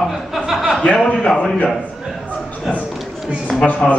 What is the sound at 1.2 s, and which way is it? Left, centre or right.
Speech, left.